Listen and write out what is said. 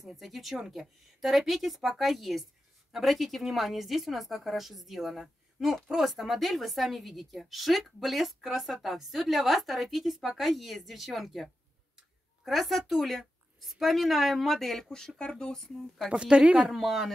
Девчонки, торопитесь, пока есть. Обратите внимание, здесь у нас как хорошо сделано. Ну, просто модель вы сами видите. Шик, блеск, красота. Все для вас, торопитесь, пока есть, девчонки. Красотули. Вспоминаем модельку шикардосную. Какие Повторили? Карманы.